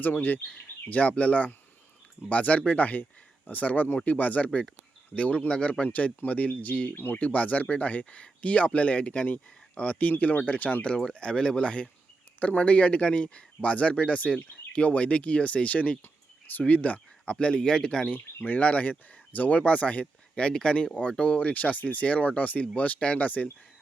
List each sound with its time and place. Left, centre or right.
0.0 s speech: left
6.9 s speech: left
7.2 s speech: left
10.9 s speech: centre
17.3 s speech: centre
18.4 s speech: left
20.3 s speech: centre